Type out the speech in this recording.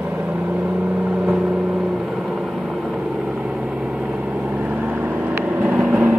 (no speech)